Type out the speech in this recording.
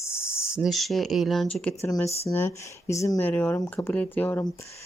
neşe, eğlence getirmesine izin veriyorum, kabul ediyorum.